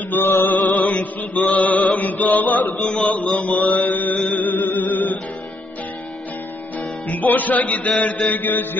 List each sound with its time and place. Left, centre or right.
0.1 s music: left
0.5 s music: left
1.6 s chant: left
2.0 s music: left
2.9 s mantra: centre
3.3 s mantra: left
4.3 s music: left
7.1 s music: left